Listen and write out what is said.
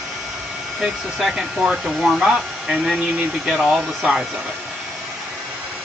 Takes a second for it to warm up, and then you need to get all the sides of it.